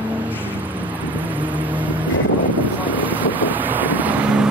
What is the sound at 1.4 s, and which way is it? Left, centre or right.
Vehicle, right.